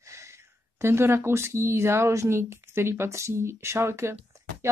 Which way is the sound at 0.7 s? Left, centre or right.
Right.